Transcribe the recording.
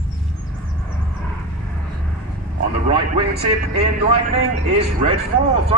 On the right wingtip in Lightning is Red 4.